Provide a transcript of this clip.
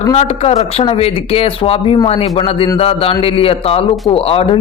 ಕರ್ನಾಟಕ ರಕ್ಷಣಾ ವೇದಿಕೆ ಸ್ವಾಭಿಮಾನಿ ಬಣದಿಂದ ದಾಂಡೇಲಿಯ ತಾಲೂಕು ಆಡಳಿತ.